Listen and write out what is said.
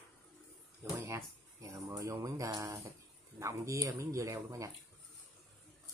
Vô cả nhà ha. Giờ mời vô miếng thịt động với miếng dưa leo luôn cả nhà.